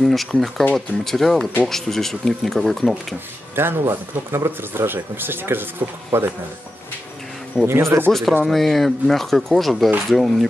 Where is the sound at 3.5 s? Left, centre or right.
Right.